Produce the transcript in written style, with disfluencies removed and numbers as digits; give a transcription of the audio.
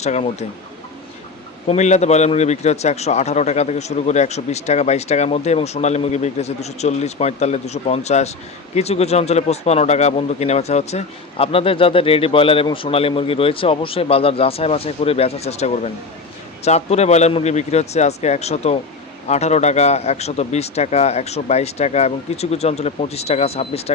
টাকার মধ্যে। কুমিল্লাতে ব্রয়লার মুরগি বিক্রি হচ্ছে 118 টাকা থেকে শুরু করে 120 টাকা, 22 টাকার মধ্যে এবং সোনালী মুরগি বিক্রি হচ্ছে 240, 45, 250, কিছু কিছু অঞ্চলে 55 টাকা বন্ধু কিনে বেচা হচ্ছে। আপনাদের যাদের রেডি ব্রয়লার এবং সোনালী মুরগি রয়েছে, অবশ্যই বাজার যাচাই বাছাই করে বেচার চেষ্টা করবেন। চাঁদপুরে ব্রয়লার মুরগি বিক্রি হচ্ছে আজকে 118 টাকা, 120 টাকা, 122 টাকা এবং কিছু কিছু অঞ্চলে 25 টাকা, 26 টাকা।